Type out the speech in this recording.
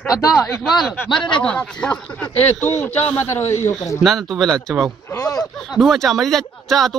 ادا اقبال، میݙے ݙیکھاں۔ اے توں چا، میں تیرا ایہو کراں۔ نہ، نہ، توں ویلا چواؤ۔ ݙوہاں چا، مری جا، چا توں۔